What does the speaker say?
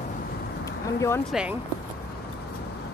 มันย้อนแสง